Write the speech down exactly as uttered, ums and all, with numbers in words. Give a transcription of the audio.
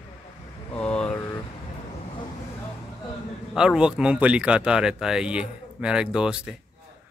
और हर वक्त मूंगफली खाता रहता है। ये मेरा एक दोस्त है।